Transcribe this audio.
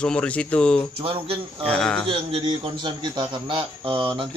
Sumur di situ. Cuman mungkin itu yang jadi concern kita karena nanti.